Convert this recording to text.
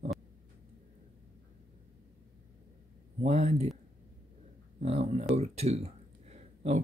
Why did I don't know, go to 2.